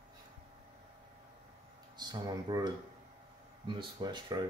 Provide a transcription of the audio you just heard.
Someone brought this flash drive.